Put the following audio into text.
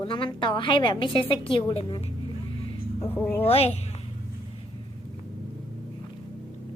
แล้วมันต่อให้แบบไม่ใช้ skill เลยนะ โอ้โหย